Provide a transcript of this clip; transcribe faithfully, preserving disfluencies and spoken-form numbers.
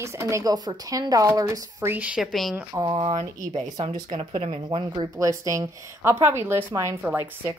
And they go for ten dollars free shipping on eBay. So I'm just gonna put them in one group listing. I'll probably list mine for like six.